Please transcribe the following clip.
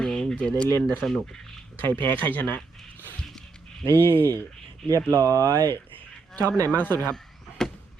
จะได้เล่นได้สนุก ใครแพ้ใครชนะ นี่เรียบร้อย ชอบไหนมากสุดครับ?